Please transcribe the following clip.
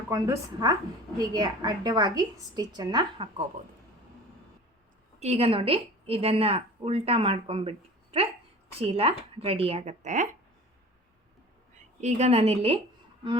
ಮಾಡಿಕೊಂಡು ಸಹ ಹೀಗೆ ಅಡ್ಡವಾಗಿ ಸ್ಟಿಚ್ಚನ್ನು ಹಾಕ್ಕೋಬೋದು. ಈಗ ನೋಡಿ, ಇದನ್ನು ಉಲ್ಟಾ ಮಾಡ್ಕೊಂಡ್ಬಿಟ್ರೆ ಚೀಲ ರೆಡಿ ಆಗುತ್ತೆ. ಈಗ ನಾನಿಲ್ಲಿ